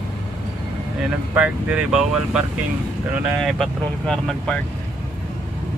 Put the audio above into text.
Eh, nagpark dire, bawal parking. Pero na patrol car nagpark.